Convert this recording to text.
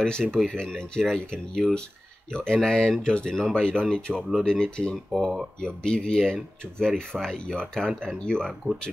Very simple. If you're in Nigeria, you can use your NIN, just the number, you don't need to upload anything, or your BVN to verify your account, and you are good to